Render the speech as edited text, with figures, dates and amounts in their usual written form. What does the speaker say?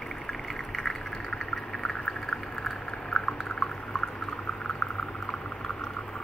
(no speech)